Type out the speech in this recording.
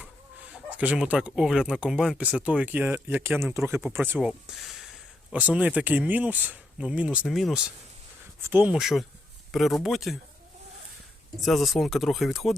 Скажімо так, огляд на комбайн після того, як я ним трохи попрацював. Основний такий мінус, ну, мінус не мінус, в тому, що при роботі ця заслонка трохи відходить.